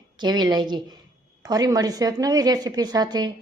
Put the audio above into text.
કેવી લાગી. ફરી મળીશું એક નવી રેસીપી સાથે.